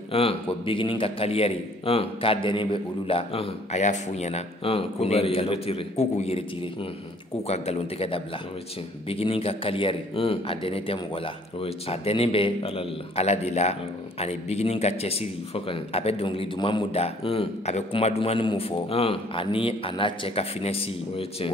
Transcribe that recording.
Ko Bigini ka carrière k'a dɛnnen bɛ olu la. A y'a f'u ɲɛna ko ne nkalon, k'u k'u retirer, k'u ka nkalontigɛ dabila. Bigini ka carrière, a dɛnnen tɛ mɔgɔ la, a dɛnnen bɛ Ala de la ani Bigini ka cɛsiri. A bɛ dɔnkili duman mun da, a bɛ kuma dumanni mun fɔ, ani a n'a cɛ ka finesse.